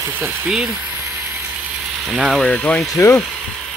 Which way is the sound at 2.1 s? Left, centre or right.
Centre.